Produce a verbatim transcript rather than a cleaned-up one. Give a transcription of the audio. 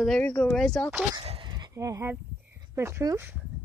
There you go, Res Aqua. I have my proof.